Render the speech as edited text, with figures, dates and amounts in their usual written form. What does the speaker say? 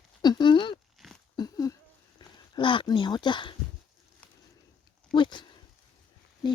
อื้อหือ อื้อหือ รากเหนียวจ้ะ อุ้ย